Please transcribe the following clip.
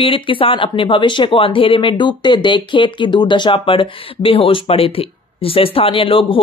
पीड़ित किसान अपने भविष्य को अंधेरे में डूबते देख खेत की दुर्दशा पर बेहोश पड़े थे, जिसे स्थानीय लोग।